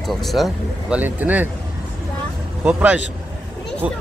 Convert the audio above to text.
Tox, ha? Valentine? Wo праиш?